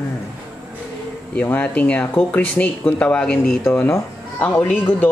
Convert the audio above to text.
Yung ating kukri snake kung tawagin dito, no? Ang Oligodon.